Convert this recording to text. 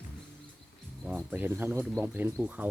มองไปเห็นทางโน้นมองไปเห็นภูเขา